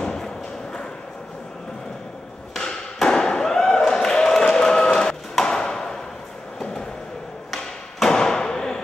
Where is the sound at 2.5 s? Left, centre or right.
Centre.